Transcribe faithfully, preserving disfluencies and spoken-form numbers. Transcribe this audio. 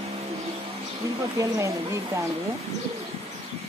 ఇది కూడా పేలమైంది గీకుతాండ్రు.